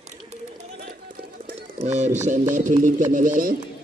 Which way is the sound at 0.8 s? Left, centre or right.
Right.